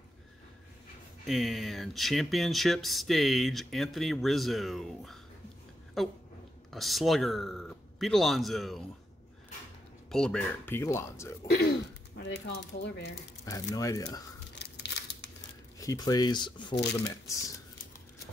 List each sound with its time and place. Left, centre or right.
1.2 s speech: centre
6.0 s a sound: centre
6.7 s speech: centre
10.1 s speech: centre
11.5 s speech: left
13.5 s speech: centre
14.8 s scissors: left
15.8 s speech: centre